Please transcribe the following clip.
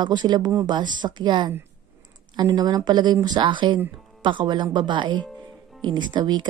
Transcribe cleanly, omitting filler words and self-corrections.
Bago sila bumaba sa sasakyan. Ano naman ang palagay mo sa akin? Pakawalang babae. Inis na wika.